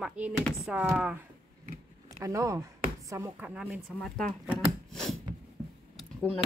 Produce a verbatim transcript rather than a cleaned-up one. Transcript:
Mainit sa ano, sa mukha namin, sa mata. Parang kung